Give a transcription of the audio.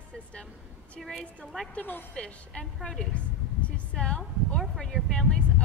System to raise delectable fish and produce to sell or for your family's.